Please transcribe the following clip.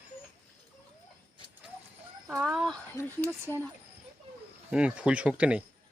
আহ, heavy সুন্দর Saint. ফুল শুকতে নেই।